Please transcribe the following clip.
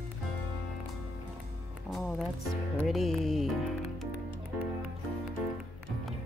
Oh, that's pretty.